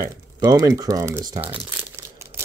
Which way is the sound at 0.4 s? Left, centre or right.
Centre.